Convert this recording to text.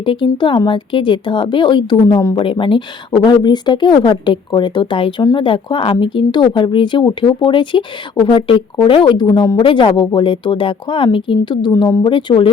কিন্তু আমাকে যেতে হবে ওই 2 নম্বরে, মানে ওভারব্রিজটাকে ওভারটেক করে। তো তাই জন্য দেখো আমি কিন্তু ওভারব্রিজে উঠেও পড়েছি, ওভারটেক করে ওই 2 নম্বরে যাব বলে। তো দেখো আমি কিন্তু 2 নম্বরে চলে।